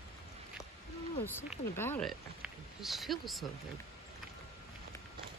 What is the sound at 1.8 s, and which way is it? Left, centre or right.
Speech, centre.